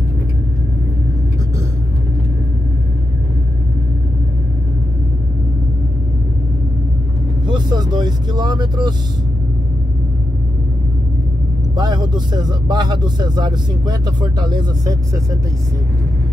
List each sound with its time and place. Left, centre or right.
7.4 s vehicle: centre
11.7 s speech: centre